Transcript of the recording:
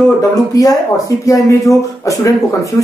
WPI और CPI में जो स्टूडेंट को कंफ्यूज।